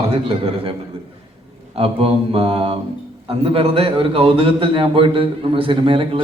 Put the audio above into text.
പറഞ്ഞിട്ടില്ല ഇതുവരെ ചേട്ടനടുത്ത്. അപ്പം അന്ന് വെറുതെ ഒരു കൗതുകത്തിൽ ഞാൻ പോയിട്ട് നമ്മൾ സിനിമയിലേക്കുള്ള.